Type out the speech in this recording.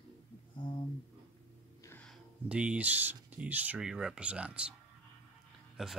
These three represent a